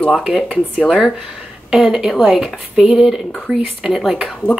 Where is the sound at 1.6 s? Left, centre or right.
Centre.